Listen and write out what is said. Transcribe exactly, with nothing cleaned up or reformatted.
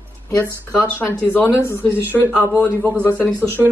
Jetzt gerade scheint die Sonne, es ist richtig schön, aber die Woche soll es ja nicht so schön